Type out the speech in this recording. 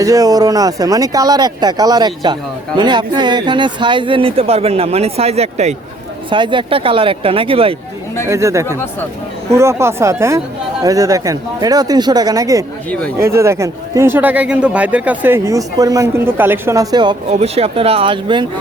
এই যে ওড়না আছে, মানে কালার একটা, কালার একটা, মানে আপনি এখানে সাইজে নিতে পারবেন না, মানে সাইজ একটাই, সাইজ একটা, কালার একটা, নাকি ভাই? এই যে দেখেন পুরো 5 হাত। হ্যাঁ, এই যে দেখেন এটাও 300 টাকা নাকি? এই যে দেখেন 300 টাকায় কিন্তু ভাইদের কাছে হিউজ পরিমাণ কিন্তু কালেকশন আছে। অবশ্যই আপনারা আসবেন।